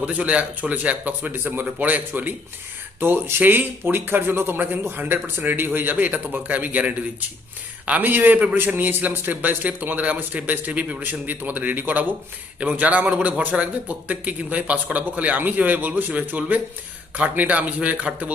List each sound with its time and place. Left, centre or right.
0.0 s a man's voice: right